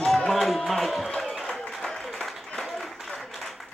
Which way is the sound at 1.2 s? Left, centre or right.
Centre.